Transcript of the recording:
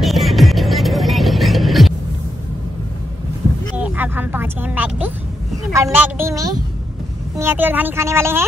अब हम पहुंच गए हैं मैकडी, और मैकडी में नियति और धानी खाने वाले हैं।